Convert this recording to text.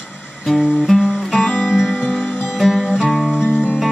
(no speech)